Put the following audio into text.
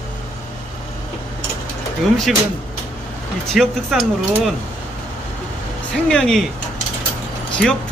음식은 이 지역 특산물은 생명이 지역.